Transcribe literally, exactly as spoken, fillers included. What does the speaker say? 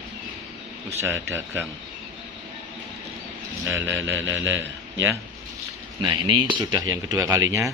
Usaha dagang. Lalalala ya. Nah, ini sudah yang kedua kalinya.